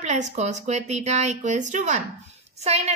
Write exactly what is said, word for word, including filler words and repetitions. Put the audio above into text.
Plus cos square theta equals to one. Sine.